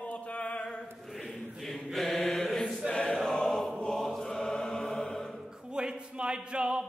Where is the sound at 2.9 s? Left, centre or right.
Centre.